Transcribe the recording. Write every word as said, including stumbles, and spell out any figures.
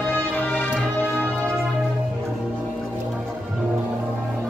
(no speech)